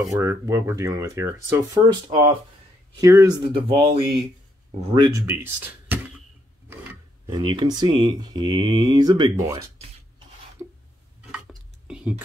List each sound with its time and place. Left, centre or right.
0.0 s speech: centre
7.2 s speech: centre
11.9 s a sound: centre